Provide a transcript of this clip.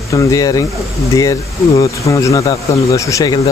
Diğer tüpün ucuna taktığımızda şu şekilde.